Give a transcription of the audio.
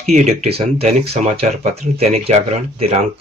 की ये डिक्टेशन दैनिक समाचार पत्र दैनिक जागरण दिनांक।